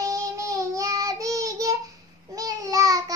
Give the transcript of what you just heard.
ഇനിയധികമില്ല.